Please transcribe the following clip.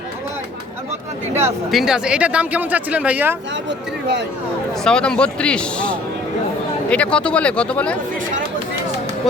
আর বর্তমান তিনটা আছে। তিনটা আছে। এটার দাম কেমন চাচ্ছিলেন ভাইয়া? 32 ভাই। চাওয়া দাম 32। এটা কত বলে? কত বলে? 25।